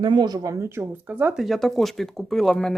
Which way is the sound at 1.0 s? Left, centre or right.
Right.